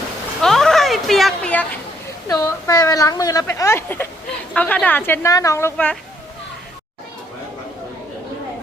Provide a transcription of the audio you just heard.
โอ้ยเปียกเปียกหนูไปล้างมือแล้วไปเอ้ย เอากระดาษเช็ดหน้าน้องลงมา